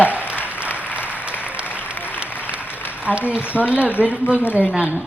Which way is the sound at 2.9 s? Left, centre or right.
Right.